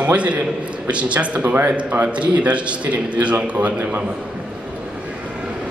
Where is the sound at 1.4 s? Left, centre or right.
Right.